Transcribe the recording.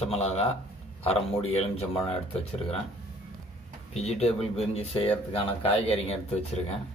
மிளகா, அரை மூடி எலுமிச்சம்பழம் எடுத்து வச்சுருக்கிறேன். வெஜிடபிள் பிரிஞ்சி செய்யறதுக்கான காய்கறிங்க எடுத்து வச்சுருக்கேன்.